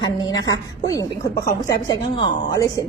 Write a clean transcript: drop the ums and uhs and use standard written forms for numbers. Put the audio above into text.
พันธ์นี้นะคะ ผู้หญิงเป็นคนประคองผู้ชายผู้ชายก็หงอเลยเฉียน